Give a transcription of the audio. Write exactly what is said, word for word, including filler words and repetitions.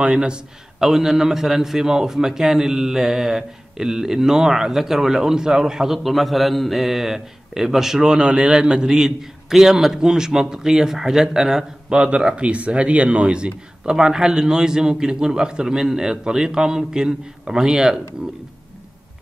Minus، أو ان أنا مثلا في مو في مكان ال ال- النوع ذكر ولا أنثى أروح حاطط له مثلا آه، برشلونة ولا ريال مدريد، قيم ما تكونش منطقية في حاجات أنا بقدر اقيسها. هذه هي ال noisy. طبعا حل ال noisy ممكن يكون بأكثر من آه، طريقه. ممكن طبعا هي.